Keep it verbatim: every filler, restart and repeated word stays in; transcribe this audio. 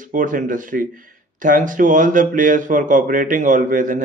Sports industry. Thanks to all the players for cooperating always and.